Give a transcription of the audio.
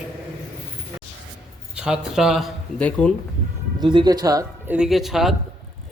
ছাদটা দেখুন, দুদিকে ছাদ, এদিকে ছাদ।